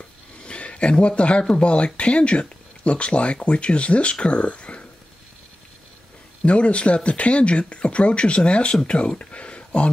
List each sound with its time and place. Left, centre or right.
0.5 s speech: left
6.4 s speech: left